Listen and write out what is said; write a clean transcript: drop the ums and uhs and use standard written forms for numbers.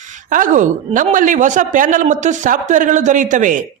ಹಾಗೂ ನಮ್ಮಲ್ಲಿ ಹೊಸ ಪ್ಯಾನಲ್ ಮತ್ತು ಸಾಫ್ಟ್ವೇರ್ಗಳು ದೊರೆಯುತ್ತವೆ.